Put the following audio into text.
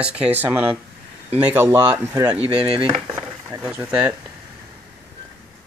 Case, I'm gonna make a lot and put it on eBay maybe. That goes with that.